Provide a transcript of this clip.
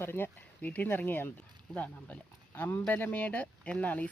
പറഞ്ഞ് വീട്ടിൽ നിന്ന് ഇറങ്ങിയാണ്. ഇതാണ് അമ്പലം. അമ്പലമേട് എന്നാണ് ഈ.